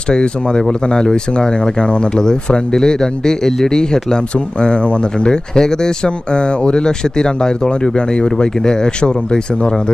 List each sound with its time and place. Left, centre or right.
0.1 s speech: left